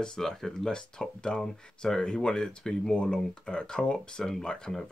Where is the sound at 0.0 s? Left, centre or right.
Centre.